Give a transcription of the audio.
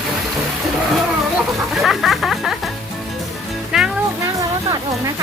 นั่งลูกนั่งแล้วก็กอดอกนะคะ